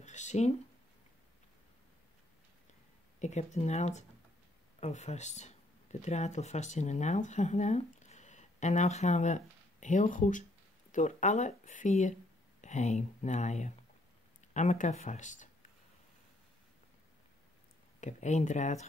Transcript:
Gezien. Ik heb de naald alvast, de draad alvast in de naald gedaan. En nou gaan we heel goed door alle vier heen naaien. Aan elkaar vast. Ik heb één draad.